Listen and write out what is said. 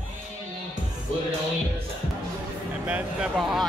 And man's never hot.